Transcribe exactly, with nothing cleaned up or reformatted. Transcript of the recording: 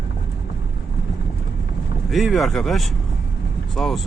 İyi bir arkadaş. Sağ olsun.